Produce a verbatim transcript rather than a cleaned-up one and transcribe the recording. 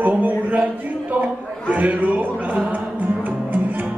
Como un rayito de luna.